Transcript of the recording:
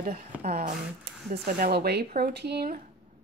This vanilla whey protein.